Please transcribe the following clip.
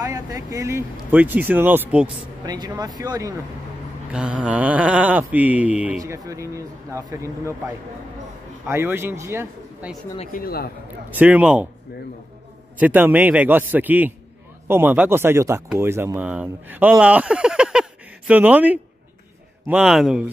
Até que ele foi te ensinando aos poucos. Aprendi numa Fiorino. Cafi. Antiga Fiorino, não, a Fiorino do meu pai. Aí hoje em dia tá ensinando aquele lá. Seu irmão? Meu irmão. Você também, velho, gosta disso aqui? Pô, mano, vai gostar de outra coisa, mano. Olha lá, ó. Seu nome? Mano,